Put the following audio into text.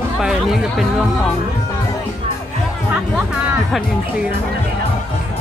ไปอันนี้จะเป็นเรื่องของ พันธุ์อินทรีย์นะคะ